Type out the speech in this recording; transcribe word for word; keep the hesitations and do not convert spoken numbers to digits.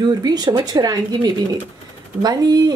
دوربین شما چه رنگی می‌بینید، ولی.